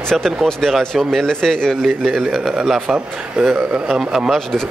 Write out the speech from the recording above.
Certaines considérations, mais laisser la femme en marge.